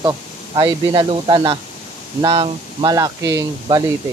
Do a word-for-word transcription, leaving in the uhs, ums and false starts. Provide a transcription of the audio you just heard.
Ito ay binalutan na ng malaking balite.